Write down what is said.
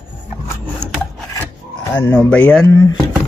Ano ba yan?